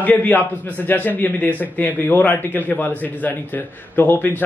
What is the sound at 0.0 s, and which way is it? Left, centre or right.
Speech, left.